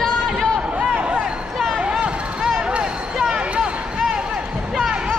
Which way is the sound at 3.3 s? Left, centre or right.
Right.